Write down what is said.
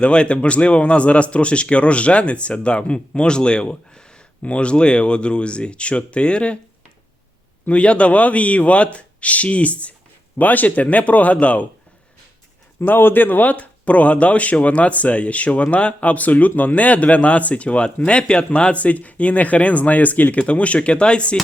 Давайте, можливо, вона зараз трошечки розженеться. Да, можливо. Можливо, друзі. 4. Ну, я давав їй ватт 6. Бачите, не прогадав. На 1 ватт прогадав, що вона це є, що вона абсолютно не 12 Вт, не 15 і не хрен знає скільки. Тому що китайці.